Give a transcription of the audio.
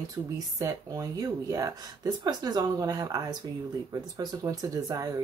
To be set on you. Yeah, this person is only going to have eyes for you, Libra. This person is going to desire